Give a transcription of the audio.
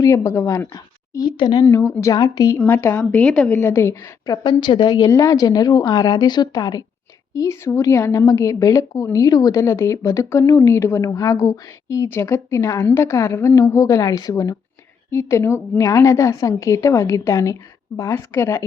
ಸೂರ್ಯ ಭಗವಾನ್. ಈತನನ್ನು ಜಾತಿ ಮತ ಭೇದವಿಲ್ಲದೆ ಪ್ರಪಂಚದ ಎಲ್ಲ ಜನರು ಆರಾಧಿಸುತ್ತಾರೆ. ಈ ಸೂರ್ಯ ನಮಗೆ ಬೆಳಕು ನೀಡುವುದಲ್ಲದೆ ಬದುಕನ್ನು ನೀಡುವನು ಹಾಗೂ ಈ ಜಗತ್ತಿನ ಅಂಧಕಾರವನ್ನು ಹೋಗಲಾಡಿಸುವನು. ಈತನು ಜ್ಞಾನದ ಸಂಕೇತವಾಗಿದ್ದಾನೆ. ಭಾಸ್ಕರ.